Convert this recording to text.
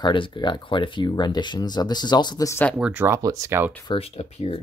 Card has got quite a few renditions. This is also the set where Droplet Scout first appeared.